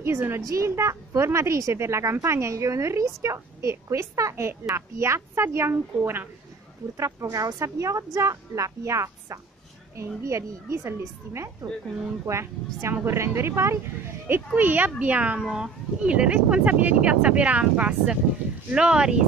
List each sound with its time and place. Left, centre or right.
0.0 s a woman's voice: right; by 19.1 s centre